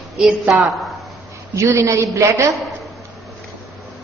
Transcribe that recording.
Is the urinary bladder.